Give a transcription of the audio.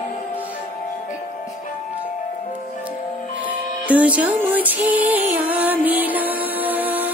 तू जो मुझे आ मिला।